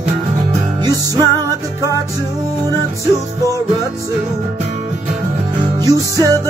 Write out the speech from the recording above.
You smile like a cartoon, a tooth for a tooth. You said.